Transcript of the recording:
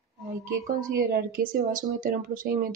Hay que considerar que se va a someter a un procedimiento.